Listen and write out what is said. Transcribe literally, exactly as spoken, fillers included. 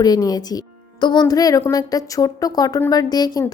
করে নিয়েছি। তো বন্ধুরা, এরকম একটা ছোট্ট কটন বার দিয়ে কিন্তু।